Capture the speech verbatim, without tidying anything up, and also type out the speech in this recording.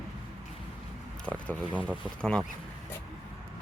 Tak to wygląda pod kanapą.